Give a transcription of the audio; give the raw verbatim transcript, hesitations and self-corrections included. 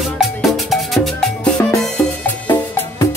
Martín.